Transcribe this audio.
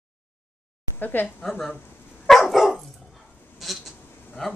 Okay.